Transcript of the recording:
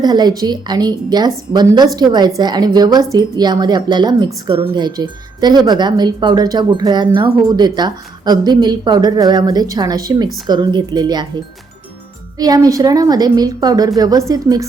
घालायची आणि गॅस बंदच ठेवायचा आहे आणि व्यवस्थित यामध्ये आपल्याला मिक्स करून घ्यायचे. तर हे बघा, मिल्क पावडरच्या गुठळ्या न होऊ देता अगदी मिल्क पावडर रव्यामध्ये छान अशी मिक्स करून घेतलेली आहे. या मिश्रणामध्ये मिल्क पावडर व्यवस्थित मिक्स.